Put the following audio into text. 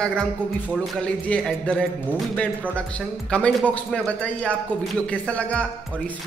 Instagram को भी follow कर लीजिए @moviebandproduction। Comment box में बताइए आपको वीडियो कैसा लगा और इस